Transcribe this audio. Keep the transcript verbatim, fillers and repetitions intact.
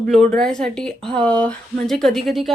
Blow ड्रायसाठी म्हणजे कधी कधी काय.